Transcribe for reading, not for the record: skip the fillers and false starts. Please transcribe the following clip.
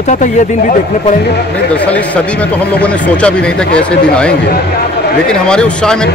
सोचा था ये दिन भी देखने पड़ेंगे? नहीं, दरअसल इस सदी में तो हम लोगों ने सोचा भी नहीं था कि ऐसे दिन आएंगे, लेकिन हमारे उत्साह में।